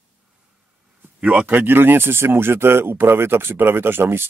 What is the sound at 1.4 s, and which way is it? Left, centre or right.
Speech, right.